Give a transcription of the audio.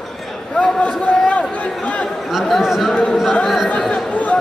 Calma, Joel! Atenção, os atletas.